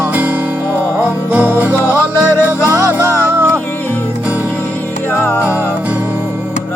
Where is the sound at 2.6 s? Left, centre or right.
Right.